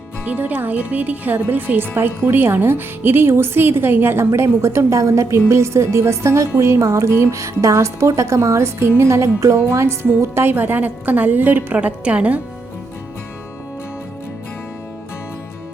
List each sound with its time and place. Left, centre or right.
0.3 s speech: right
4.3 s speech: right; by 12.4 s centre